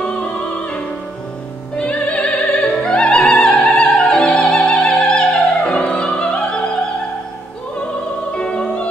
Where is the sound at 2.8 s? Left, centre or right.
Centre.